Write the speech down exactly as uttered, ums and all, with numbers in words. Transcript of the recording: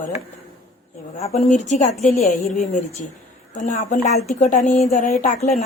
परत. हे बघा, आपण मिरची घातलेली आहे, हिरवी मिरची, पण आपण लाल तिखट आणि जरा हे टाकलं ना.